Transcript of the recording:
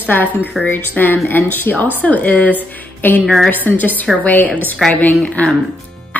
Stuff, encourage them. And she also is a nurse, and just her way of describing